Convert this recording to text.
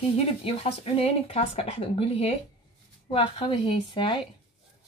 Hilib iyo waxaas cuneynin, kaaska dhexda ugelihee, waa qabahaysaay.